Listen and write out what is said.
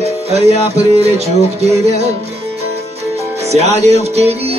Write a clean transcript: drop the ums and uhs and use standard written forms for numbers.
Я прилечу к тебе, сядем в тени.